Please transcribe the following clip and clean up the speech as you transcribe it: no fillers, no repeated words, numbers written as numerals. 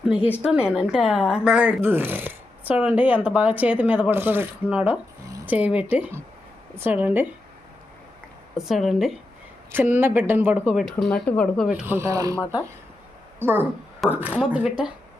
నీకు ఇష్టం నేనంటే. చూడండి ఎంత బాగా చేతి మీద పడుకోబెట్టుకున్నాడో, చేయి పెట్టి. చూడండి చూడండి, చిన్న బిడ్డను పడుకోబెట్టుకున్నట్టు పడుకోబెట్టుకుంటాడు అనమాట. ముద్దు బిడ్డ.